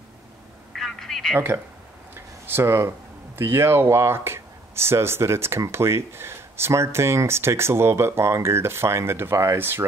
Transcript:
Completed. Okay, so the Yale lock says that it's complete. SmartThings takes a little bit longer to find the device.